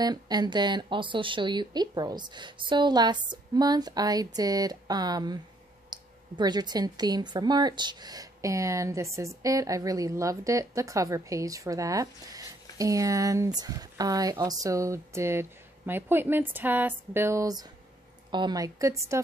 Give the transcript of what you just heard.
And then also show you April's. So last month I did Bridgerton theme for March, and this is it. I really loved it, the cover page for that. And I also did my appointments, tasks, bills, all my good stuff.